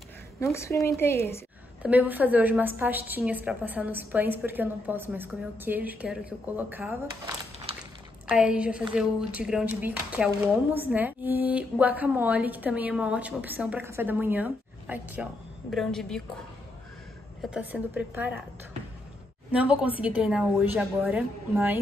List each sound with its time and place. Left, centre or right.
0.4 s a woman's voice: centre
1.8 s a woman's voice: centre
7.7 s a sound: right
8.3 s speech: centre
17.4 s speech: centre
19.5 s speech: centre